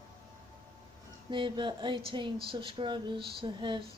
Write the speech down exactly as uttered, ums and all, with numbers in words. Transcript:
Need about eighteen subscribers to have.